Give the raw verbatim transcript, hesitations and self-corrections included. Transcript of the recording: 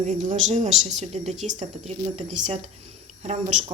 Відложила, ще сюди до тіста потрібно п'ятдесят грам вершкового.